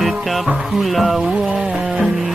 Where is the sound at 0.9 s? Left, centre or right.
Centre.